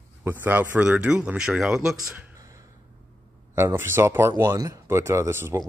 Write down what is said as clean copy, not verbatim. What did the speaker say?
Without further ado, let me show you how it looks. I don't know if you saw part one, but this is what